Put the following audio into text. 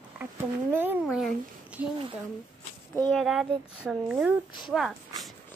At the mainland kingdom, they had added some new trucks.